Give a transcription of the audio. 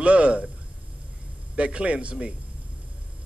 Blood that cleansed me.